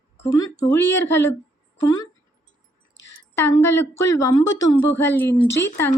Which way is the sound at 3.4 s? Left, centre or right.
Centre.